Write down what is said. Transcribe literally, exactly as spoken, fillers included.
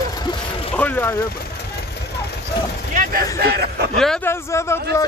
O ja jebę. jeden zero! jeden zero dla